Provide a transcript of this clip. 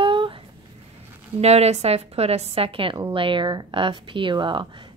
Notice I've put a second layer of PUL.